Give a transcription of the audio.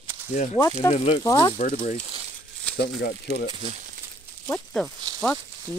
Yeah. What the fuck? And then look, here's vertebrae. Something got killed out here. What the fuck, dude?